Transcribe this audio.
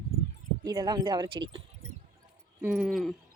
இதெல்லாம் வந்து அவரை செடி.